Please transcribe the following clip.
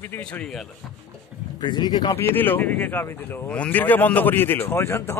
পৃথিবী ছড়িয়ে গেল, পৃথিবীকে কাঁপিয়ে দিল, পৃথিবীকে কাঁপিয়ে দিল, মন্দিরকে বন্ধ করিয়ে দিল। ছজন তো।